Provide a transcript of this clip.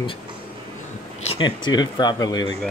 Can't do it properly like that.